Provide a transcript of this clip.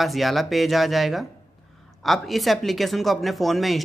पास ये वाला पेज आ जाएगा। आप इस एप्लीकेशन को अपने फ़ोन में।